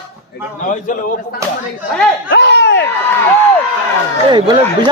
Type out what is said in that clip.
এই বলে।